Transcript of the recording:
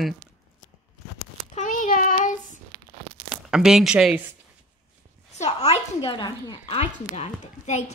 Come here, guys. I'm being chased. So I can go down here. I can die. But they